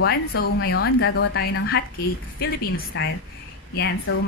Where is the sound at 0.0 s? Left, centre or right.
Left.